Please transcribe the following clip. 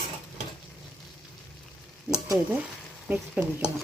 இப்போ இதை மிக்ஸ் பண்ணிக்கலாம்.